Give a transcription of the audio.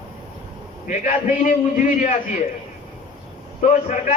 ભેગા થઈને ઉજવી રહ્યા છીએ. તો સરકાર.